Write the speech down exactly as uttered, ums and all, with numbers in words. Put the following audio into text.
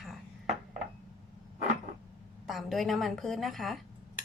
ตามด้วยน้ำมันพืชนะคะ